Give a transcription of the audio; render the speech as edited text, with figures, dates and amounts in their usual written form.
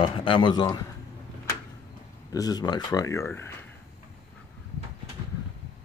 Amazon. This is my front yard.